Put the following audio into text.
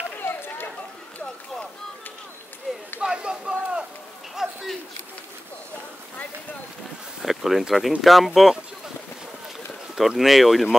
Ecco l'entrata in campo. Torneo Il.